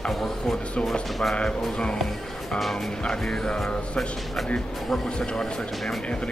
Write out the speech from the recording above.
I worked for The Source, The Vibe, Ozone. I did work with such artists such as Anthony.